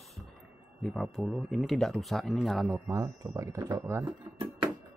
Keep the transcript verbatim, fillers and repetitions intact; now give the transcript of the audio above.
lima puluh. Ini tidak rusak, ini nyala normal. Coba kita colokkan.